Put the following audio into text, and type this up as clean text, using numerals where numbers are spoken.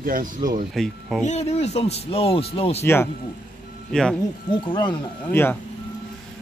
Going slow. People. Yeah, there is some slow, slow, slow people. Yeah. Walk around and that. I mean, Yeah.